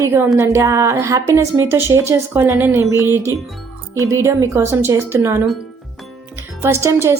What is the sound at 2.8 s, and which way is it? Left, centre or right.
A woman's voice, right.